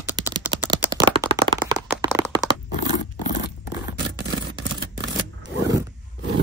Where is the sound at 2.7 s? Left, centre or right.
Left.